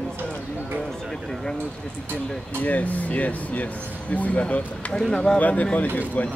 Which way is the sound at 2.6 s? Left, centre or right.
Left.